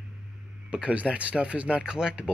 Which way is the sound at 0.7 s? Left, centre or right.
Right.